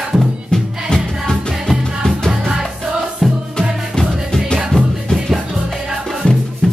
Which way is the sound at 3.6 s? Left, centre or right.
Centre.